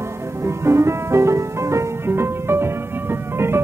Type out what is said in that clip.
(no speech)